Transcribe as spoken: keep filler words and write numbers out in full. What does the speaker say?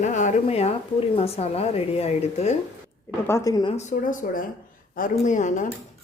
அருமையாக பூரி மசாலா ரெடி ஆகிடுது. இப்போ பார்த்தீங்கன்னா சுட சுட அருமையான.